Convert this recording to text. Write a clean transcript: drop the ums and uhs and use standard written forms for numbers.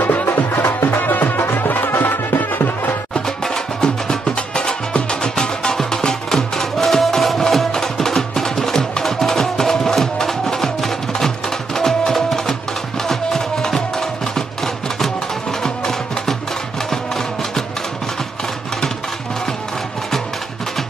(no speech)